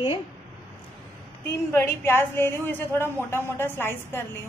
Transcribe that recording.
ये 3 बड़ी प्याज ले ली हूँ, इसे थोड़ा मोटा मोटा स्लाइस कर ली।